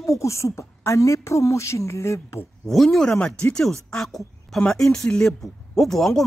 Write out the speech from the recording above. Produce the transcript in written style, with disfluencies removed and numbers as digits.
Chibuku Super ane promotion label, wonyora madetails ako pamaentry label, wobva.